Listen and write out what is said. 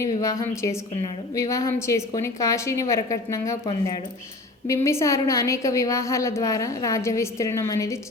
వివాహం చేసుకున్నాడు. వివాహం చేసుకొని కాశీని వరకట్నంగా పొందాడు. బింబిసారుడు అనేక వివాహాల ద్వారా రాజ్య విస్తీర్ణం అనేది.